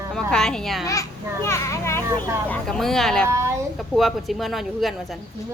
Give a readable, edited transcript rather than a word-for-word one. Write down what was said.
เอามาขายให้ย่า ก็เมือแล้ว กับผัวเพิ่นสิเมือนอนอยู่เฮือนว่าซั่น